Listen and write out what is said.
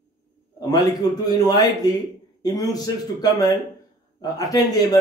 molecule to invite the immune cells to come and attend the